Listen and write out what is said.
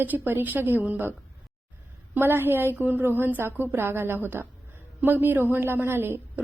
त्याची परीक्षा घेऊन बघ. मला हे ऐकून रोहनचा खूप राग आला होता. मग मी रोहनला म्हणाले.